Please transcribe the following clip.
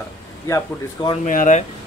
ये आपको डिस्काउंट में आ रहा है।